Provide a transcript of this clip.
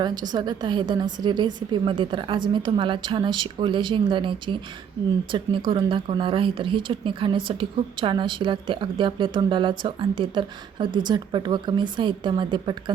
सर्वांचे स्वागत आहे धनश्री रेसिपीमध्ये. तर आज मी तुम्हाला छान अशी ओल्या शेंगदाण्याची चटणी करून दाखवणार आहे. तर ही चटणी खाण्यासाठी खूप छान अशी लागते, अगदी आपल्या तोंडाला चव आणते. तर अगदी झटपट व कमी साहित्यामध्ये पटकन.